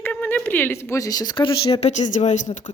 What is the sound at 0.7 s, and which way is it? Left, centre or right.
Speech, left.